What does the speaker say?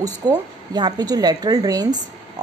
उसको यहाँ पे जो लेटरल ड्रेन्स।